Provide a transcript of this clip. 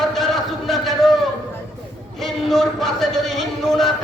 সরকার আসুক না কেন, হিন্দুর পাশে যদি হিন্দু না।